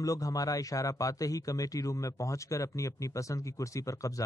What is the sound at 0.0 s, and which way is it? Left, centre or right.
A man's voice, left.